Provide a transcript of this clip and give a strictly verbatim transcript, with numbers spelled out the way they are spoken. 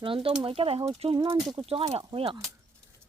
Lần tôi mới cho bài hồ chung non cho cô cho vậy, hồi.